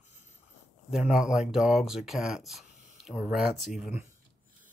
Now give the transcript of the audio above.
They're not like dogs or cats or rats even.